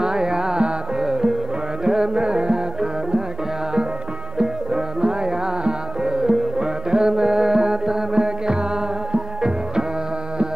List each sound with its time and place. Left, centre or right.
0.0 s music: centre
4.4 s music: centre